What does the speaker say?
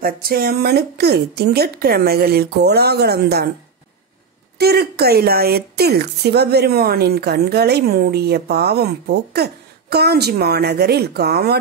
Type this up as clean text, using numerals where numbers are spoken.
பச்சையம்மனுக்கு திங்கட்கிழமைகளில் கோலாகலம்தான். திருக்கைலாயத்தில் சிவபெருமானின் கண்களை மூடிய பாவம் போக்க காஞ்சி மாநகரில்